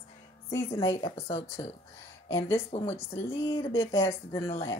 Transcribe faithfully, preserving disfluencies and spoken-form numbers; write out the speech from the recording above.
Season eight, Episode two. And this one went just a little bit faster than the last.